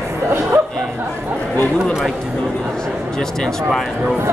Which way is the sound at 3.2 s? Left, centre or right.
Centre.